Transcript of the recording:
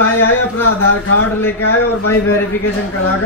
भाई आए, अपना आधार कार्ड लेके आए और भाई वेरिफिकेशन करा।